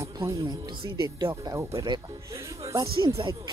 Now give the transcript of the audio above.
Appointment to see the doctor or wherever. But since I